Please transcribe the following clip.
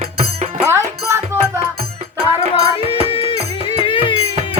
খাই কতটা তার বাড়ি।